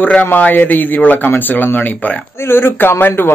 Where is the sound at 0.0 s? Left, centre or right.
Left.